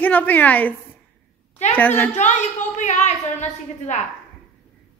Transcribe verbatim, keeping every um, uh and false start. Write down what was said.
You can open your eyes. Jasmine. Jennifer, the drawing, you can open your eyes, or unless you can do that.